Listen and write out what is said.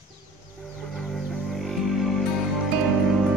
(no speech)